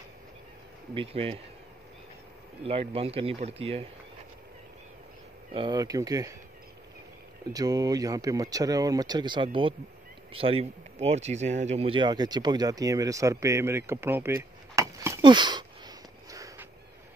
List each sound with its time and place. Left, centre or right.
0.9 s speech: right
2.6 s speech: right
5.5 s speech: centre
7.5 s speech: centre